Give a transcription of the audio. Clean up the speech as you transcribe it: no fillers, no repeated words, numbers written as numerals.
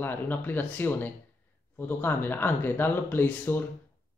Un'applicazione fotocamera anche dal Play Store.